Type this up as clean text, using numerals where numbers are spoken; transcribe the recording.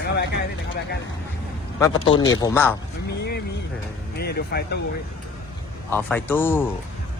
เข้าไปใกล้พี่เข้าไปใกล้ มาประตูหนีบผมเปล่า ไม่มีไม่มี นี่ดูไฟตู้พี่ อ๋อไฟตู้